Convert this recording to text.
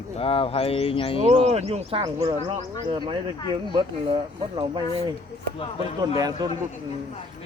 ตาไผ่ใหญ่ โอ้ เนาะ ยยุงสร้างพุ่นล่ะเนาะ แต่ไม้ตะเกียงเบิดนั่นแหละ คนเราไม่ไง เบิ่งต้นแดงต้นบุญ